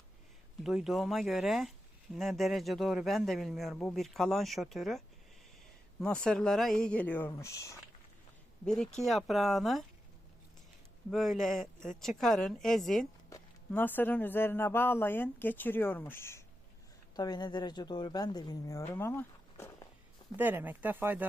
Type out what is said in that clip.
Duyduğuma göre, ne derece doğru ben de bilmiyorum. Bu bir kalanşo türü. Nasırlara iyi geliyormuş. Bir iki yaprağını böyle çıkarın, ezin. Nasırın üzerine bağlayın, geçiriyormuş. Tabii ne derece doğru ben de bilmiyorum ama denemekte fayda.